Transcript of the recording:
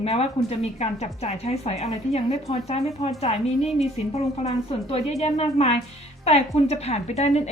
แม้ว่าคุณจะมีการจับจ่ายใช้สอยอะไรที่ยังไม่พอใจไม่พอจ่ายมีหนี้มีสินพลุงพลังส่วนตัวเยอะแยะมากมาย แต่คุณจะผ่านไปได้นั่น